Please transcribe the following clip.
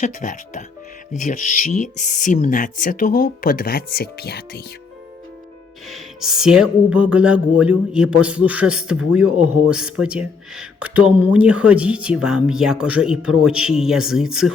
4, вірші з 17 по 25. Се убо глаголю и послушествую о Господе, ктому не ходити вам, якоже и прочии языцы.